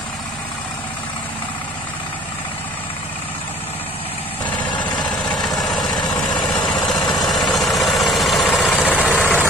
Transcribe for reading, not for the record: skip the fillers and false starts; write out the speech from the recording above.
(no speech)